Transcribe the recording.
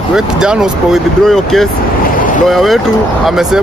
We kijana, usipo withdraw hiyo kesi, lawyer wetu amesema.